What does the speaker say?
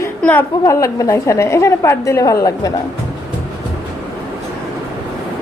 না আপু, ভালো লাগবে না এখানে, এখানে পাট দিলে ভালো লাগবে না।